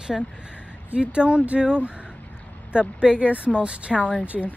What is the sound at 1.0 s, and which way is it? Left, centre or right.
Speech, right.